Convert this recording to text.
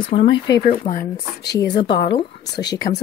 It's one of my favorite ones. She is a bottle, so she comes